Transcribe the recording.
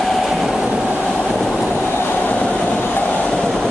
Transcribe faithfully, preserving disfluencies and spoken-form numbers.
(no speech)